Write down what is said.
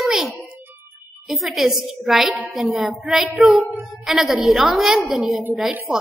में। If it is right then you have to write true and अगर ये wrong है then you have to write false.